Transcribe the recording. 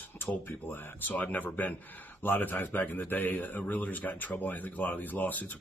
Told people that. So I've never been, a lot of times back in the day, realtors got in trouble, and I think a lot of these lawsuits are